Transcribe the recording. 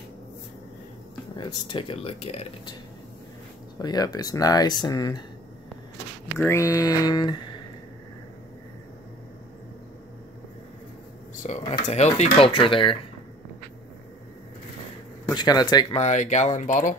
Let's take a look at it. So yep, it's nice and green. So that's a healthy culture there. I'm just gonna take my gallon bottle.